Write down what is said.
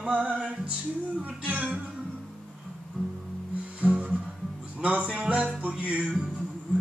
I to do with nothing left but you?